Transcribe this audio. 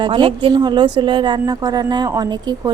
অনেকদিন হলো চুলায় রান্না করা নাই, অনেকই।